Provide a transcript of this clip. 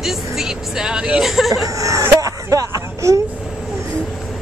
Just seeps out, you know?